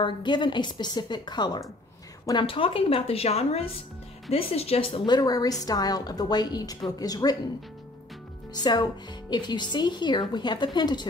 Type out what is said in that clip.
Given a specific color. When I'm talking about the genres, this is just the literary style of the way each book is written. So if you see here, we have the Pentateuch.